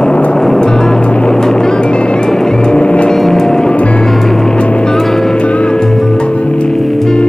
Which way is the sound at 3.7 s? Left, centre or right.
Left.